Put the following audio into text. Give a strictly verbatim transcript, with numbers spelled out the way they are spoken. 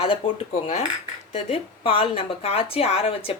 அதை போட்டுக்கோங்க. அடுத்தது பால், நம்ம காய்ச்சி ஆற வச்ச.